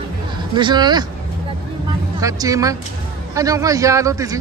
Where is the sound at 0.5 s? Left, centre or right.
Centre.